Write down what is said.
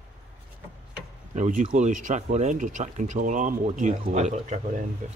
Now, would you call this track rod end or track control arm, or what do you call it? I call it track rod end. But